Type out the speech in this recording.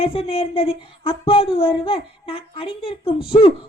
பேச நேர்ந்தது. அப்போது ஒருவர், நான் அணிந்திருக்கும் ஷூ.